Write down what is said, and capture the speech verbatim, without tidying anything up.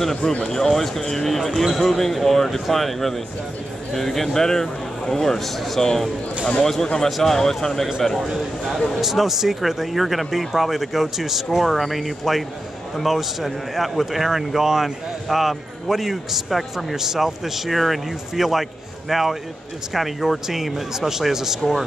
An improvement. You're always gonna, you're either improving or declining, really. You're either getting better or worse. So I'm always working on my shot, always trying to make it better. It's no secret that you're gonna be probably the go-to scorer. I mean, you played the most and with Aaron gone. Um, what do you expect from yourself this year, and do you feel like now it, it's kind of your team, especially as a scorer?